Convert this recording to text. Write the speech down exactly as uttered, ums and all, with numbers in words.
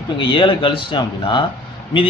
இப்போ இங்கே ஏழை கழிச்சிட்டேன் அப்படின்னா மீதி.